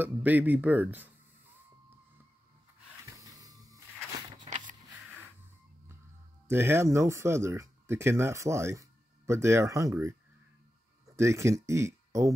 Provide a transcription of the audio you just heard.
Baby birds. They have no feathers. They cannot fly, but they are hungry. They can eat. Oh.